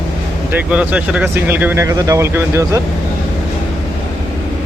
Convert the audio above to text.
Day ভাড়া 400 টাকা, single cabin 1000, double cabin 2000।